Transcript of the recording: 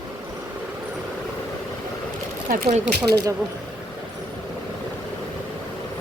তারপরে গোসলে যাব।